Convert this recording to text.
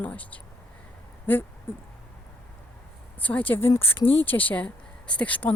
Słuchajcie, wymsknijcie się z tych szponów.